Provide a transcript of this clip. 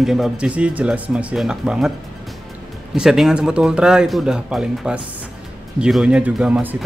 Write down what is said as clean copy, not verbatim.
Game PUBG sih jelas masih enak banget. Di settingan smooth ultra itu udah paling pas. Gyronya juga masih